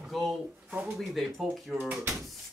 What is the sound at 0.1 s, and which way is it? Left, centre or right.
Speech, centre.